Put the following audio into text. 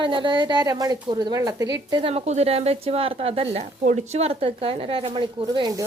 പറഞ്ഞാൽ ഒരു അരമണിക്കൂർ ഇത് വെള്ളത്തിലിട്ട് നമുക്ക് കുതിരാൻ വെച്ച് വാർത്ത, അതല്ല പൊടിച്ച് വറുത്തെക്കാൻ ഒരു അരമണിക്കൂർ വേണ്ടി.